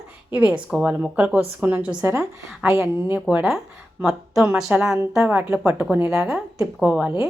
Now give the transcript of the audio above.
ఇవి వేసుకోవాలి. ముక్కలు కోసుకున్నాం చూసారా, అవన్నీ కూడా మొత్తం మసాలా అంతా వాటిలో పట్టుకునేలాగా తిప్పుకోవాలి.